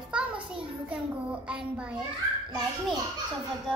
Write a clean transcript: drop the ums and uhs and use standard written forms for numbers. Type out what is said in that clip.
Pharmacy, you can go and buy it like me. So for the